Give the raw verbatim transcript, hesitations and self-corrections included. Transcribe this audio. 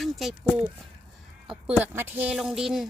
ตั้งใจ๋ปลูก เอาเปลือกมาเทลงดิน